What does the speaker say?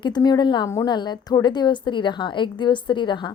की तुम्ही एवढं लांबून आलात, थोडे दिवस तरी राहा, एक दिवस तरी राहा.